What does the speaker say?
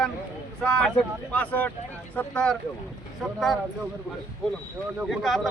60, 65, 70, 70, 71.